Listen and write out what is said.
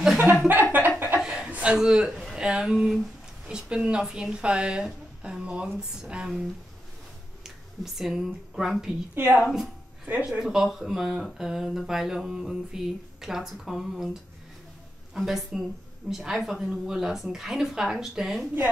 Also ich bin auf jeden Fall morgens ein bisschen grumpy. Ja, sehr schön. Ich brauche immer eine Weile, um irgendwie klarzukommen und am besten mich einfach in Ruhe lassen, keine Fragen stellen.